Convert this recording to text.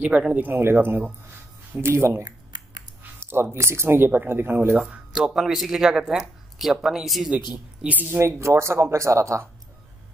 ये पैटर्न देखने को मिलेगा अपने को V1 में, और V6 में ये पैटर्न देखने को मिलेगा। तो अपन बेसिकली क्या कहते हैं कि अपन ने ECG देखी, ECG में एक ब्रॉड सा कॉम्प्लेक्स आ रहा था।